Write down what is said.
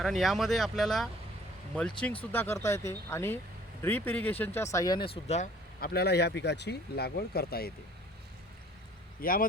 कारण यामध्ये आपल्याला मल्चिंगसुद्धा करता येते आणि ड्रीप इरिगेशनच्या साह्याने सुद्धा आपल्याला ह्या पिकाची लागवड करता येते. यामध्ये.